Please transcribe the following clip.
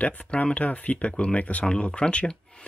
depth parameter. Feedback will make the sound a little crunchier.